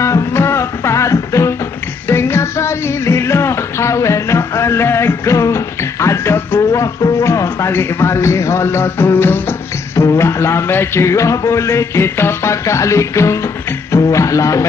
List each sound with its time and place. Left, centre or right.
0.0 s music: left